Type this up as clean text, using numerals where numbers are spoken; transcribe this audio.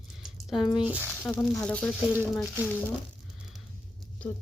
তো আমি এখন ভালো করে তেল মাখিয়ে নেব। তো।